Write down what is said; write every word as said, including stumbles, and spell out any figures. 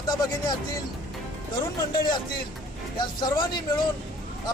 माता भगिनी असतील, तरुण मंडळी असतील, या सर्वांनी मिळून.